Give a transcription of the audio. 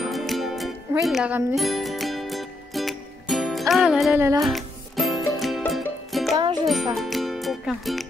Oui, il l'a ramené. Ah là là là là. C'est pas un jeu ça. Aucun.